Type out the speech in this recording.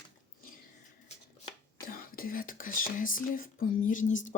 Так, дев'ятка жезлів, помірність.